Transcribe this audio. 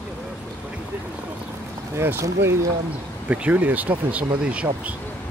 Yeah, some very peculiar stuff in some of these shops.